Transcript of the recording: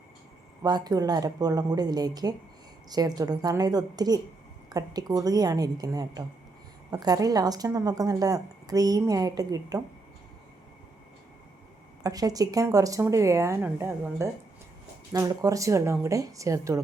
ബാക്കിയുള്ള അരപ്പ് വെള്ളം കൂടി ഇതിലേക്ക് ചേർത്ത് കൊടുക്കും. കാരണം ഇത് ഒത്തിരി കട്ടി കുറുകിയാണ് ഇരിക്കുന്നത് കേട്ടോ. അപ്പോൾ കറി ലാസ്റ്റ് നമുക്ക് നല്ല ക്രീമി ആയിട്ട് കിട്ടും. പക്ഷേ ചിക്കൻ കുറച്ചും കൂടി വേകാനുണ്ട്. അതുകൊണ്ട് നമ്മൾ കുറച്ച് വെള്ളവും കൂടി ചേർത്ത് കൊടുക്കും.